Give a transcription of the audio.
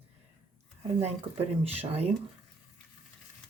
Гарненько перемішаю.